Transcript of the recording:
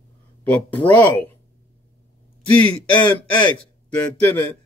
But bro, DMX, dun, dun, dun.